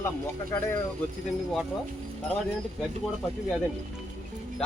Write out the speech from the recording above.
మొక్క కాడే వచ్చిందండి వాటర్. తర్వాత ఏంటంటే గడ్డి కూడా పచ్చింది కాదండి.